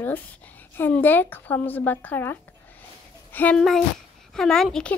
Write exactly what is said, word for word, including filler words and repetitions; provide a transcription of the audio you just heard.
Hem de kafamızı bakarak. Hemen hemen iki.